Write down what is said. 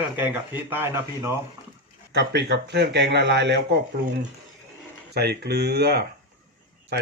รื่องแกงกะทิใต้นะพี่น้อง กะปิกับเครื่องแกงละลายแล้วก็ปรุง ใส่เกลือ ใส่